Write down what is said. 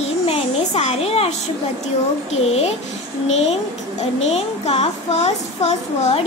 मैंने सारे राष्ट्रपतियों के नेम का फर्स्ट वर्ड।